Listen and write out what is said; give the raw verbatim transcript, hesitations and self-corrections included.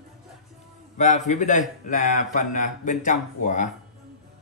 Và phía bên đây là phần bên trong của.